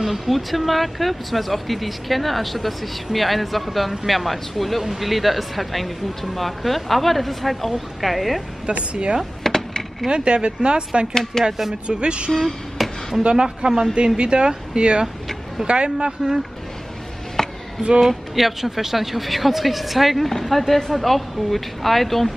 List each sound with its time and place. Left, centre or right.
0.0 s speech: centre
8.9 s a woman's voice: right
9.4 s mechanisms: centre
10.0 s speech: right
11.3 s speech: centre
11.9 s speech: right
12.3 s speech: centre
13.2 s a woman's voice: right
17.4 s a sound: centre
18.3 s speech: centre
20.2 s speech: centre